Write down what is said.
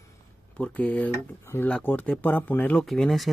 Porque la corté para poner lo que viene siendo.